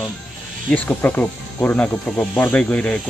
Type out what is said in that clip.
यसको प्रकोप, कोरोनाको प्रकोप बढ्दै गइरहेको।